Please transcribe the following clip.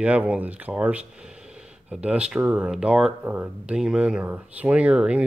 You have one of these cars, a Duster or a Dart or a Demon or Swinger or any.